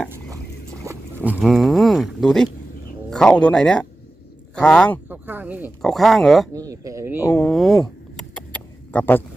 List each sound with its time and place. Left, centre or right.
0.9 s speech: centre
5.0 s speech: centre
6.5 s speech: centre
7.3 s a sound: centre